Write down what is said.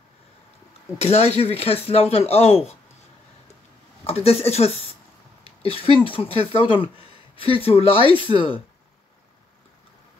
Gleiche wie Kaiserslautern auch. Aber das ist etwas, ich finde, von Kaiserslautern fehlt so leise.